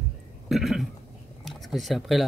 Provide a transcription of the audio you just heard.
Parce que c'est après